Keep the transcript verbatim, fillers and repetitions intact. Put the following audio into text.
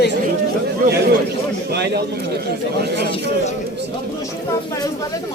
Yok yok.